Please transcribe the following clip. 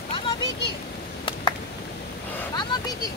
Vamos, Vicky. Vamos, Vicky.